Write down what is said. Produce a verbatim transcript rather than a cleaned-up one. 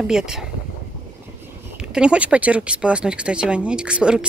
Обед. Ты не хочешь пойти руки сполоснуть, кстати, Ваня? Иди-ка руки.